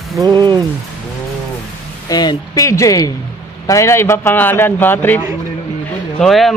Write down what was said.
Boom. Boom. And PJ. Tayo na, iba pangalan, Patrick. So ayan.